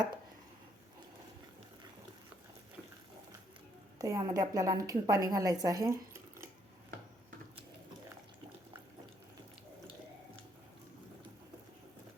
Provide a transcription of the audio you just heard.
तर यामध्ये आपल्याला आणखीन पाणी घालायचं आहे.